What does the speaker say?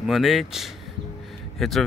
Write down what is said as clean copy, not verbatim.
Manete,